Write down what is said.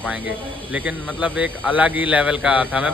पाएंगे, लेकिन मतलब एक अलग ही लेवल का था। मैं।